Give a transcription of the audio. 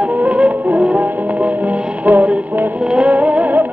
Χωρίς εσένα.